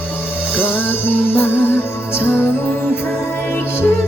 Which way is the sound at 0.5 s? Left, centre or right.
Left.